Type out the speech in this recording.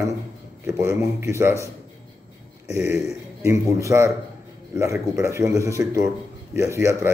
Que podemos quizás impulsar la recuperación de ese sector y así atraer.